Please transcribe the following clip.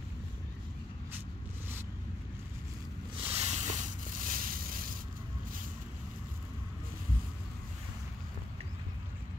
(no speech)